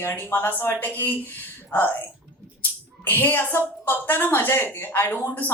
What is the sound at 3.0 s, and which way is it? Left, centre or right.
A woman's voice, left.